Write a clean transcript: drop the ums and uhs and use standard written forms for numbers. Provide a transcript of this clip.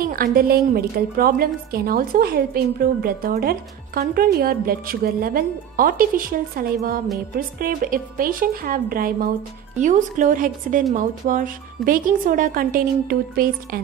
Underlying medical problems can also help improve breath odor, control your blood sugar level. Artificial saliva may prescribed if patient have dry mouth. Use chlorhexidine mouthwash, baking soda containing toothpaste and